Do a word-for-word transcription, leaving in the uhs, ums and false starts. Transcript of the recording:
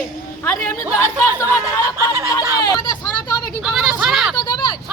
আর এমনি দরকার তোমাদের। আমাদের সরাতে হবে, কিন্তু আমাদের সরাতে দেবে।